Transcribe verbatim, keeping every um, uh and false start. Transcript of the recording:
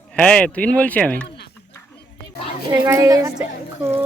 হ্যাঁ, তুই বলছি আমি। গাইস দেখো।